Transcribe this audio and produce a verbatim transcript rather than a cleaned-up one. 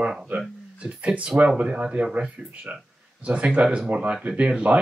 World. So it fits well with the idea of refuge. So I think that is more likely. Being